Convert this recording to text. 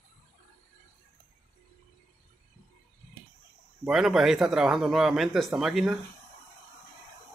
Bueno, pues ahí está trabajando nuevamente esta máquina.